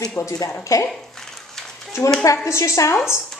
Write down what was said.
Week we'll do that, okay? Do you want to practice your sounds?